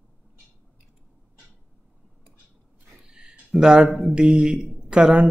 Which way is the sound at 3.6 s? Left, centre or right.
Centre.